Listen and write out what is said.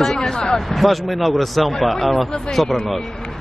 Faz uma inauguração, pá, só para nós.